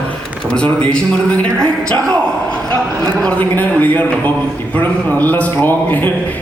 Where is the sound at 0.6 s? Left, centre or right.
Centre.